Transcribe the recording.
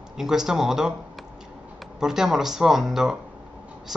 In questo modo portiamo lo sfondo.